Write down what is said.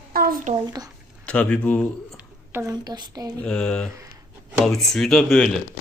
Az doldu. Tabi bu Durun göstereyim. Havuç suyu da böyle.